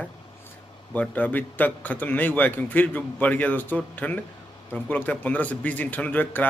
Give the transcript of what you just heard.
But अभी तक ख़त्म नहीं हुआ है, क्योंकि फिर जो बढ़ गया दोस्तों ठंड, और हमको लगता है 15 से 20 दिन ठंड जो है।